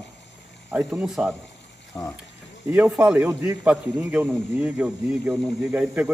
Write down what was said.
Aí tu não sabe. Ah. E eu falei, eu digo pra Tiringa, eu não digo, eu digo, eu não digo. Aí ele pegou.